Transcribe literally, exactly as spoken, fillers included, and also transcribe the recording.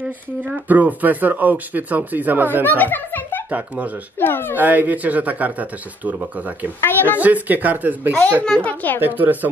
Profesor Oak świecący i Zamazenta. Mogę Zamazentę? Tak, możesz. Możesz. Ej, wiecie, że ta karta też jest turbo kozakiem. Te A ja mam- wszystkie karty z base A ja mam takiego. setu, te, które są.